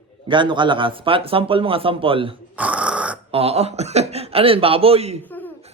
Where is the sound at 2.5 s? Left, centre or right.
Centre.